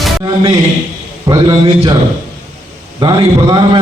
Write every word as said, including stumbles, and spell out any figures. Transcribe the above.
ప్రజలు అందించారు. దానికి ప్రధానమైన.